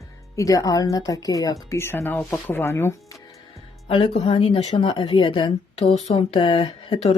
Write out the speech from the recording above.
Idealne, takie jak piszę na opakowaniu. Ale kochani, nasiona F1 to są te.